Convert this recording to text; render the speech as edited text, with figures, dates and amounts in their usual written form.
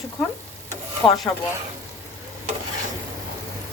কিছুক্ষণ কষাবো।